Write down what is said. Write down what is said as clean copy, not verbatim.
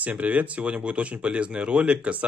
Всем привет! Сегодня будет очень полезный ролик.